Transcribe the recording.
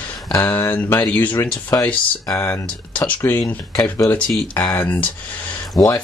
and made a user interface and touchscreen capability and Wi-Fi.